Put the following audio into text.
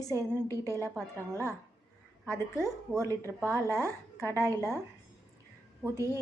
செய்யறதுன்னு டீட்டெயிலாக பார்த்துட்டாங்களா? அதுக்கு 1 லிட்டர் பாலை கடாயில் ஊற்றி.